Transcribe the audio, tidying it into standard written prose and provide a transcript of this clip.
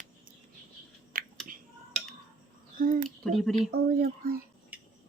พอดีพอดี โอ้ยไป.